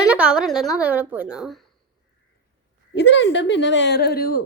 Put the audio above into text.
കവറുണ്ടെന്നോ? അത് എവിടെ പോയിന്നോ? ഇത് രണ്ടും പിന്നെ വേറെ ഒരു.